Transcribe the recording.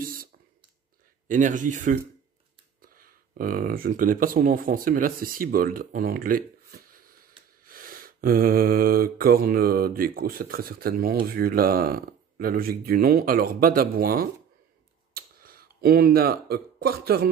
Énergie feu. Je ne connais pas son nom en français, mais là c'est Siebold en anglais. Corne déco, c'est très certainement, vu la logique du nom. Alors, Badabouin. On a Quarter.